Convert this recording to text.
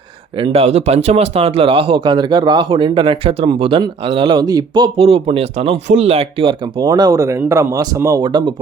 ரெண்டாவது பஞ்சமஸ்தானத்தில் ராகு உட்காந்துருக்கார். ராகு நின்ற நட்சத்திரம் புதன். அதனால் வந்து இப்போது பூர்வ புண்ணியஸ்தானம் ஃபுல் ஆக்டிவாக இருக்கும். போன ஒரு 2.5 மாதமாக உடம்பு